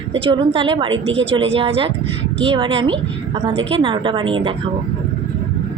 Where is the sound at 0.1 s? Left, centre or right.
Right.